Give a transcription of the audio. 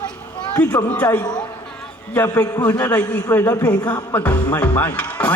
พี่สมใจ อย่าไปคืนอะไรอีกเลยนะเพคะมันไม่ไม่ไม่